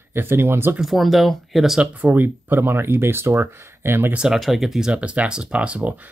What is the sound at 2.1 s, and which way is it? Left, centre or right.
Speech, right.